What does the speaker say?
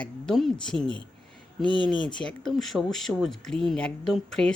একদম ঝিঙে নিয়ে নিয়েছি, একদম সবুজ সবুজ গ্রিন, একদম ফ্রেশ।